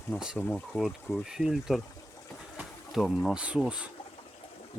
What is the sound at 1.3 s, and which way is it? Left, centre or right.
Speech, centre.